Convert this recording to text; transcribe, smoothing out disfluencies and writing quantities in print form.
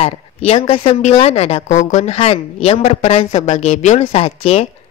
Yang kesembilan ada Ko Gon Han yang berperan sebagai Byun Sache.